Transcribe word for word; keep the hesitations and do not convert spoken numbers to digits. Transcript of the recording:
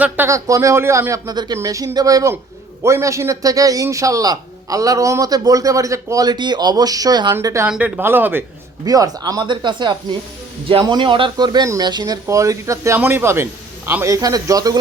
হাজার টাকা কমে হলেও আমি আপনাদেরকে মেশিন দেবো এবং ওই মেশিনের থেকে ইনশাল্লাহ আল্লাহর রহমতে বলতে পারি যে কোয়ালিটি অবশ্যই হান্ড্রেডে হান্ড্রেড ভালো হবে। ভিউয়ার্স, আমাদের কাছে আপনি যেমনই অর্ডার করবেন, মেশিনের কোয়ালিটিটা তেমনই পাবেন। এখানে যতগুলো।